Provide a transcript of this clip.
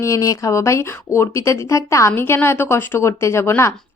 নিয়ে নিয়ে খাবো। ভাই, অর্পিতাদি থাকতে আমি কেন এত কষ্ট করতে যাব না?